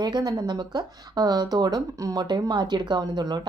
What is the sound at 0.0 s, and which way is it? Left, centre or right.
Speech, right.